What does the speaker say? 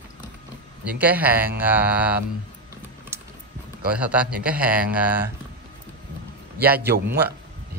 Những cái hàng gọi sao ta, những cái hàng gia dụng á.